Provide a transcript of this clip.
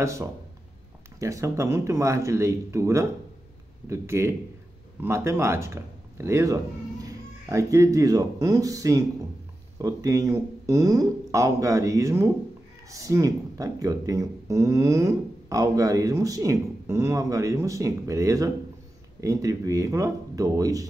Olha só, a questão está muito mais de leitura do que matemática, beleza? Aqui ele diz, ó, 1, 5. Eu tenho um algarismo 5, tá aqui, ó, tenho um algarismo 5, um algarismo 5, beleza? Entre vírgula, 2.